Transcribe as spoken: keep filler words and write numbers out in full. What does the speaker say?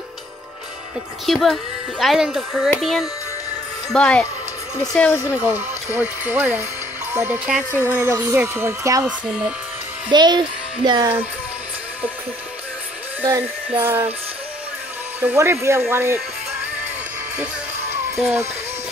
The Cuba, the islands of Caribbean, but they said it was gonna go towards Florida, but the chance they wanted over here towards Galveston, but they, the, the, the, the, the Water Bureau wanted this, the.